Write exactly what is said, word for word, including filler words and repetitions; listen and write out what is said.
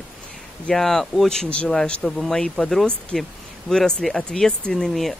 Я очень желаю, чтобы мои подростки выросли ответственными.